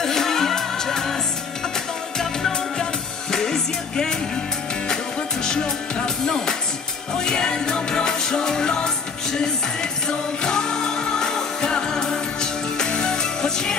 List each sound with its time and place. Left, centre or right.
0.0 s music: centre
2.8 s music: centre
6.0 s music: centre